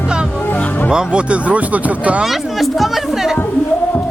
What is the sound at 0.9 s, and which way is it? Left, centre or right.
Speech, right.